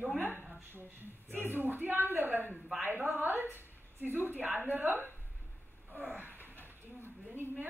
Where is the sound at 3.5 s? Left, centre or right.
Right.